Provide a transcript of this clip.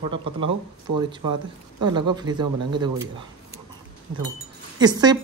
थोड़ा पतला हो तो और अच्छी बात है। तो लगभग फ्रीजर में बनाएंगे। देखो ये रहा, देखो इससे।